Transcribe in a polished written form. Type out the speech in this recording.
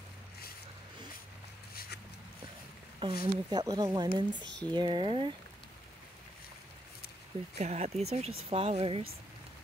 We've got little lemons here. We've got, these are just flowers.